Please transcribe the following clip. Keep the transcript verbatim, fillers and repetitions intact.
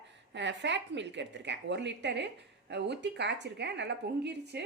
Fat milk எடுத்திருக்கேன். ஒரு litre ஊற்றி காய்ச்சிருக்கேன். நல்லா பொங்கிருச்சு.